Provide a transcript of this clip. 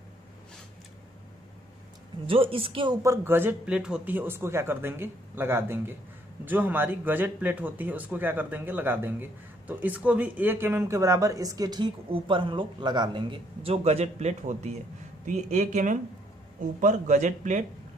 जो इसके ऊपर गजट प्लेट होती है उसको क्या कर देंगे, लगा देंगे। जो हमारी गजट प्लेट होती है उसको क्या कर देंगे, लगा देंगे। तो इसको भी 1 mm के बराबर इसके ठीक ऊपर हम लोग लगा लेंगे जो गजट प्लेट होती है। तो ये 1 mm ऊपर गजट प्लेट।